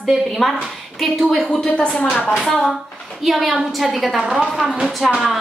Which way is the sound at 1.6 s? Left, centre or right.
Centre.